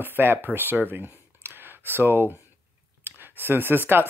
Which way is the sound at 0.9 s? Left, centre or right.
Right.